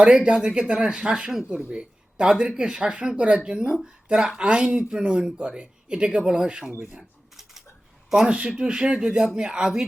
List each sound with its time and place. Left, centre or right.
0.0 s speech: centre
1.5 s speech: right
8.3 s speech: right